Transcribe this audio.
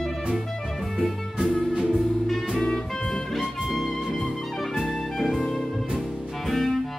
(no speech)